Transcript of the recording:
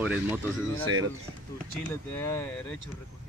Pobres motos esos cerotes. Tus chiles de derecho recogidos.